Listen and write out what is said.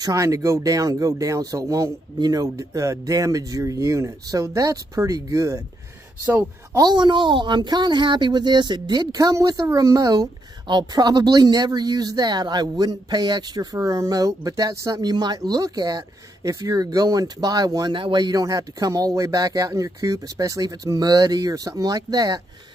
Trying to go down and go down so it won't, you know, damage your unit. So that's pretty good. So all in all, I'm kind of happy with this. It did come with a remote. I'll probably never use that. I wouldn't pay extra for a remote, but that's something you might look at if you're going to buy one. That way you don't have to come all the way back out in your coop, especially if it's muddy or something like that.